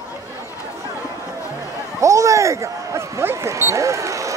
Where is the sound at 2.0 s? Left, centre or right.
Right.